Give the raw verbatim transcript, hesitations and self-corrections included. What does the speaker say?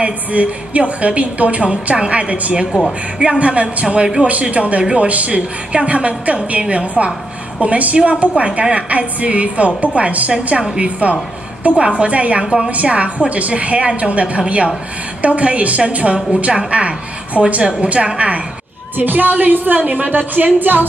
艾滋又合并多重障碍的结果，让他们成为弱势中的弱势，让他们更边缘化。我们希望，不管感染艾滋与否，不管身障与否，不管活在阳光下或者是黑暗中的朋友，都可以生存无障碍，活着无障碍。请不要吝啬你们的尖叫。